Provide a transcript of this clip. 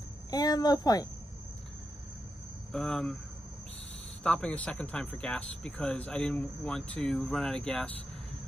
And low point. Stopping a second time for gas because I didn't want to run out of gas.